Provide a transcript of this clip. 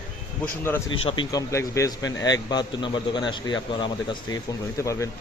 Bashundhara city shopping complex, basement 1, 72 নম্বর দোকানে আসলেই আপনারা আমাদের কাছ থেকে ফোনগুলো নিতে পারবেন।